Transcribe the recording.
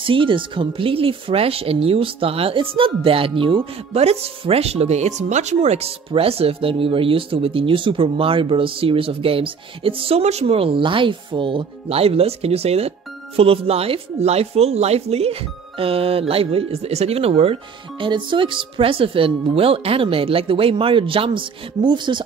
See this completely fresh and new style. It's not that new, but it's fresh looking. It's much more expressive than we were used to with the new Super Mario Bros. Series of games. It's so much more lifeful. Lifeless, can you say that? Full of life, lifeful, lively. Lively, is that even a word? And it's so expressive and well animated, like the way Mario jumps, moves his